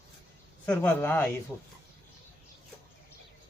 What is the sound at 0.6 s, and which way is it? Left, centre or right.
Speech, centre.